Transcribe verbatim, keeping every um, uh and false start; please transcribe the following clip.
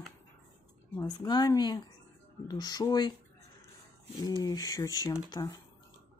Мозгами, душой и еще чем-то.